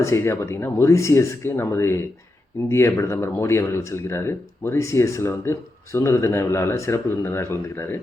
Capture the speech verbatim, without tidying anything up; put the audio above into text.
செய்தியாக பார்த்தீங்கன்னா, மொரீசியஸுக்கு நமது இந்திய பிரதமர் மோடி அவர்கள் செல்கிறார். மொரீசியஸில் வந்து சுதந்திர தின விழாவில் சிறப்பு விருந்தினராக கலந்துக்கிறாரு.